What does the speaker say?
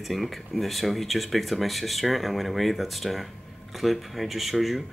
I think. So he just picked up my sister and went away. That's the clip I just showed you.